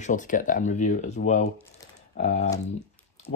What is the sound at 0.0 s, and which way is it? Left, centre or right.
Speech, left.